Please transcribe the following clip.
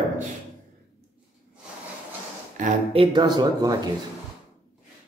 And it does look like it.